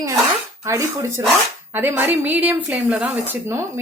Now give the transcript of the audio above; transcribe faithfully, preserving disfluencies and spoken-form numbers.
அடி பிடிச்சிரும். அதே மாதிரி மீடியம் ஃப்ளேமில் தான் வச்சிடணும்.